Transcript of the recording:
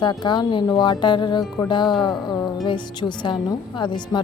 నేను వాటర్ కూడా వేసి చూశాను, అది.